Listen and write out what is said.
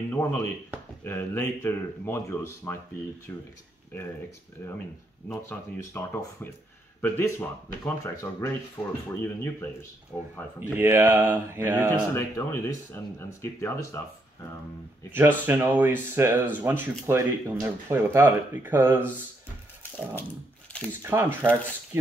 Normally, later modules might be too, I mean, not something you start off with. But this one, the contracts are great for even new players of High Frontier. Yeah. And you can select only this and skip the other stuff. Justin always says, once you've played it, you'll never play without it, because these contracts give